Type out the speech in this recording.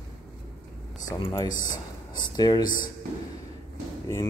Some nice stairs in.